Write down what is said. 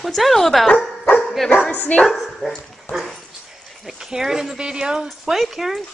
What's that all about? You got a reverse sneeze? Got Karen in the video. Wait, Karen.